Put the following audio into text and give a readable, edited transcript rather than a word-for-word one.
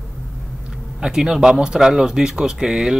Aquí nos va a mostrar los discos que él